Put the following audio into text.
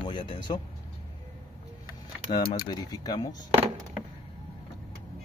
Ya tensó. Nada más verificamos.